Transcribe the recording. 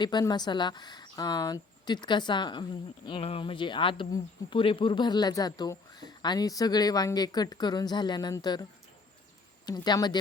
पण मसाला तितकासा म्हणजे आत पुरेपूर भरला जातो. आणि सगळे वांगे कट करून झाल्यानंतर त्यामध्ये.